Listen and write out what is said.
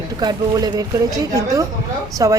একটু কাটবো বলে বের করেছি, কিন্তু সবাই।